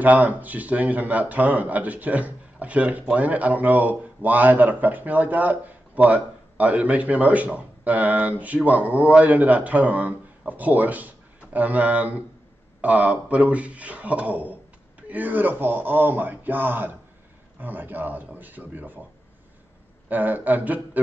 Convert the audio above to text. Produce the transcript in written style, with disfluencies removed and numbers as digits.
Time she sings in that tone, I just can't explain it. I don't know why that affects me like that, but it makes me emotional. And she went right into that tone, of course, and then, but it was so beautiful. Oh my God. Oh my God. It was so beautiful. And just, it